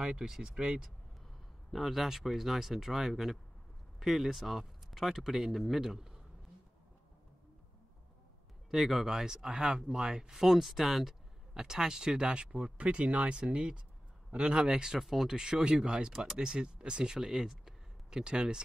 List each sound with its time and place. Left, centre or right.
0.4 s speech: right
1.7 s speech: centre
8.6 s speech: centre
10.3 s speech: centre
11.5 s speech: centre
14.9 s speech: centre
15.3 s speech: centre